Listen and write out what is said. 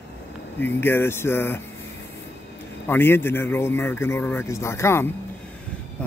You can get us on the internet at allamericanautorecords.com.